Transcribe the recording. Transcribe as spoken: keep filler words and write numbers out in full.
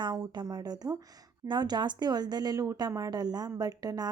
ನಾವು ಊಟ ಮಾಡೋದು. ನಾವು ಜಾಸ್ತಿ ಹೊಲದಲ್ಲೆಲ್ಲೂ ಊಟ ಮಾಡಲ್ಲ, ಬಟ್.